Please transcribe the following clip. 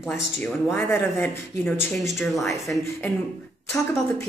Blessed you and why that event, changed your life, and talk about the